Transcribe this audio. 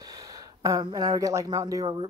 And I would get like Mountain Dew or root